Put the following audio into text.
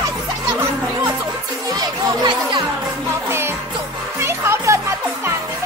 给我走近一点，给我看一下。 โอเค ให้เขาเดินมาตรงกลางนี้。